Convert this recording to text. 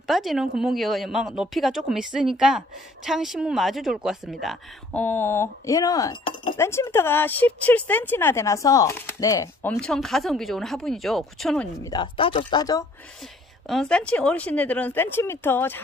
빠지는 구목이 막 높이가 조금 있으니까 창 심으면 아주 좋을 것 같습니다. 얘는 센티미터가 17cm나 되나서 네, 엄청 가성비 좋은 화분이죠. 9,000원입니다. 싸죠, 싸죠? 센치 어르신네들은 센티미터.